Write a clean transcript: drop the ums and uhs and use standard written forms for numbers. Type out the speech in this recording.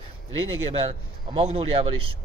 Lényegében a magnóliával is.